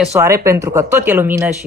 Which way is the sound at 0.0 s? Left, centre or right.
Centre.